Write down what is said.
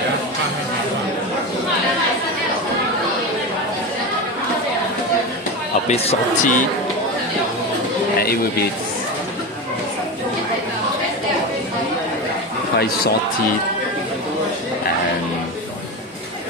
A bit salty, and it will be quite salty and.